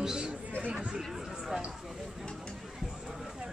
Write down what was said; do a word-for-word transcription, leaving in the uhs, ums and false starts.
Things that you just don't get anymore.